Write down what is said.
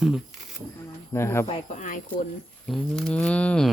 นะครับ ไปก็อายคน อืม